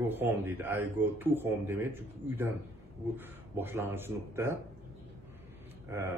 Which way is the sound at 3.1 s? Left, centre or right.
Centre.